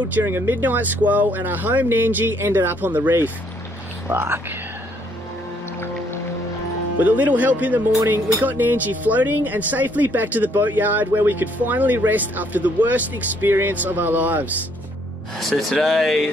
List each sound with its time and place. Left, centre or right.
0.1 s speech: right
4.1 s speech: right
7.0 s speech: right
15.3 s speech: centre